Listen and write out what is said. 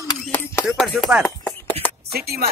Super super. સિટીમાં.